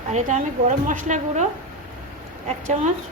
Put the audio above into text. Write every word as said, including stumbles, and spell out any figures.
আর এটা আমি গরম মশলা গুঁড়ো এক চামচ।